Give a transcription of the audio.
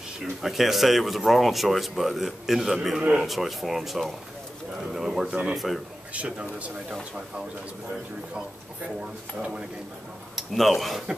I can't say it was the wrong choice, but it ended up being the wrong choice for him. So, you know, it worked out in our favor. I should know this, and I don't, so I apologize, but do you recall before to win a game? No.